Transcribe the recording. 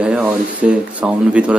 है और इससे साउंड भी थोड़ा।